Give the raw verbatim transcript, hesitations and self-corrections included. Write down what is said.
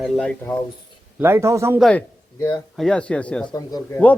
Light house. Light house हम गए। गया। Yes yes yes. खत्म करके। वो।